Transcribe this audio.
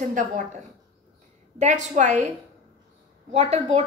In the water. That's why water boats.